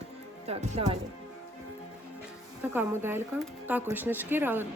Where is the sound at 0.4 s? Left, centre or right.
Centre.